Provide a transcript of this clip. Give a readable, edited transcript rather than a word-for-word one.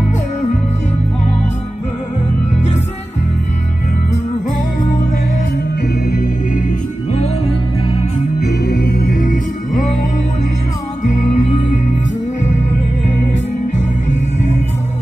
And keep on burning. You sing, and we're rolling, rolling down, rolling on the river.